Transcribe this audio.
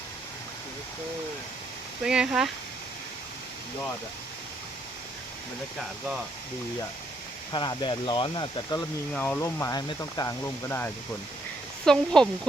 เป็นไงคะ ยอดอ่ะ บรรยากาศก็ดีอ่ะ ขนาดแดดร้อนอ่ะ แต่ก็มีเงาร่มไม้ไม่ต้องกางร่มก็ได้ทุกคน ทรงผม